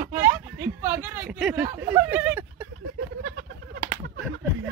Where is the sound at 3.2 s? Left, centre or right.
Right.